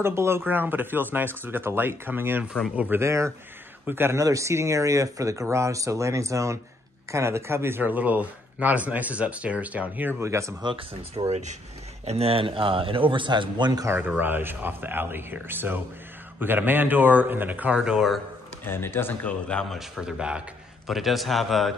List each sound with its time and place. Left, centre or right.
0.0 s speech: right
3.0 s speech: right
4.2 s speech: right
10.2 s speech: right
10.6 s a man's voice: right
12.4 s a man's voice: right
13.8 s speech: right; by 18.2 s centre
18.6 s a man's voice: left
20.0 s a man's voice: centre